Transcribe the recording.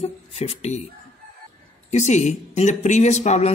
50. You see, in the previous problem